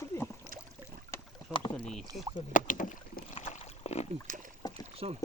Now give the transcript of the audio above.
সব চলে গেছে। চল।